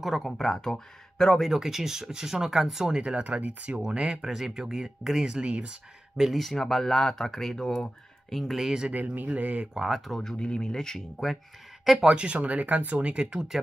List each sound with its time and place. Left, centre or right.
0.0 s speech: centre
1.5 s speech: centre
2.9 s speech: right
3.8 s speech: centre
5.4 s speech: right
6.1 s speech: centre
8.5 s speech: centre
8.9 s speech: right
9.3 s speech: right
9.8 s speech: centre
10.2 s speech: left
11.0 s speech: centre
12.0 s speech: right